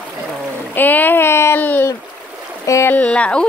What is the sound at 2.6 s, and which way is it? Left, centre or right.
Speech, left.